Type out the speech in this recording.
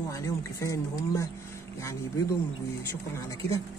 عليهم كفاية ان هم يعني يبيضوا وشكرا على كده.